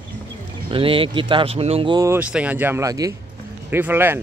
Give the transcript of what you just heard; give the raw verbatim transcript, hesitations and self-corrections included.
Ini kita harus menunggu setengah jam lagi. Riverland.